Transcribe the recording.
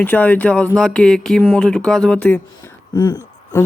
Відмічаються ознаки, які можуть указувати.